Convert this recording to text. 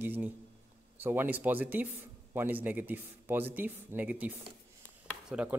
Sini. So one is positive, one is negative. Positive, negative. So dah.